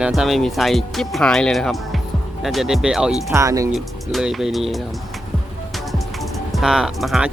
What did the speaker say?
นะถ้าไม่มีไซจิ๊บหายเลยนะครับ น่าจะได้ไปเอาอีกท่าหนึ่งอยู่เลยไปนี้นะครับ ท่ามหา